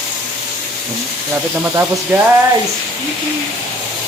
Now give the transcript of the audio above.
Malapit na matapos, guys!